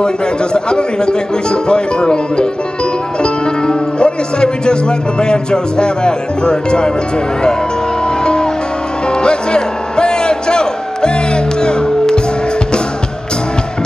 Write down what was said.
Banjos. I don't even think we should play for a little bit. What do you say we just let the banjos have at it for a time or two? Let's hear it. Banjo! Banjo!